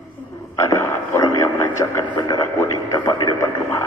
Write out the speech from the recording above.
Ada orang yang menancapkan bendera kuning tepat di depan rumah.